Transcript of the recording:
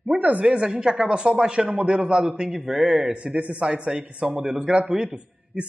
Muitas vezes a gente acaba só baixando modelos lá do Thingiverse, desses sites aí que são modelos gratuitos, e